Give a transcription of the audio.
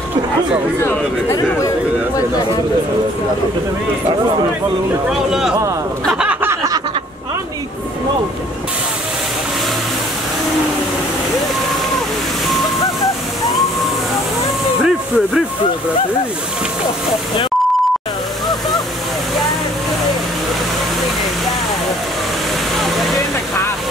Roll up. I need to smoke. Driftuje, driftuje, brate, vidi ga.